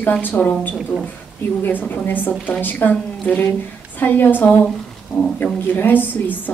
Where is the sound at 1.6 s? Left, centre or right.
Left.